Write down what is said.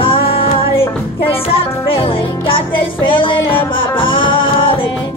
Body. Can't stop the feeling, got this feeling in my body.